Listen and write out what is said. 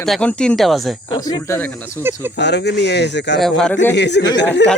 এখন 3টা বাজে। চুলটা দেখেন না, চুল চুল। ফারুকে নিয়ে এসে কার ফারুকে।